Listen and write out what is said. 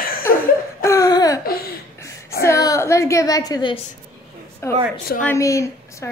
So let's get back to this. All right, so I mean, sorry.